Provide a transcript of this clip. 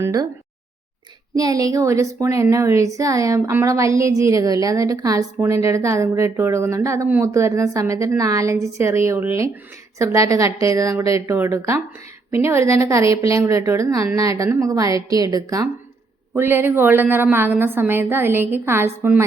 ഇനി അതിലേക്ക് 1 സ്പൂൺ എണ്ണ ഒഴിച്ച് നമ്മുടെ വലിയ ജീരകമില്ലേ, അതൊരു 1/4 സ്പൂണിന്റെ അടുത്ത് അതും കൂടെ ഇട്ട് കൊടുക്കുന്നുണ്ട്. അത് മൂത്ത് വരുന്ന സമയത്ത് ഒരു 4-5 ചെറിയ ഉള്ളി ചെറുതായിട്ട് കട്ട് ചെയ്തതും കൂടെ ഇട്ട് കൊടുക്കാം. പിന്നെ ഒരു തണ്ട് കറിവേപ്പിലയും കൂടെ ഇട്ട് കൊടുത്ത് നന്നായിട്ടൊന്ന് നമുക്ക് വഴറ്റിയെടുക്കാം. ഉള്ളി ഒരു ഗോൾഡൻ നിറമാകുന്ന സമയത്ത് അതിലേക്ക് 1/4 സ്പൂൺ.